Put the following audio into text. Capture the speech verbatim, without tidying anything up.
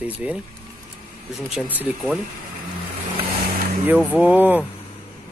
Vocês verem. Juntinha de silicone. E eu vou.